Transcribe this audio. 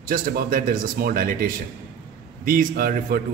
Just above that, there is a small dilatation. These are referred to